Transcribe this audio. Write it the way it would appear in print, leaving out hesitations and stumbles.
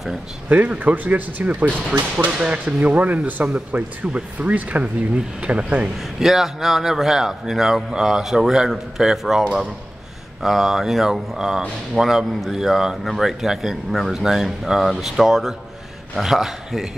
Offense. Have you ever coached against a team that plays three quarterbacks? I mean, you'll run into some that play two, but three's kind of a unique kind of thing. Yeah, no, I never have, you know. So we had to prepare for all of them. One of them, the number 18, I can't remember his name, the starter.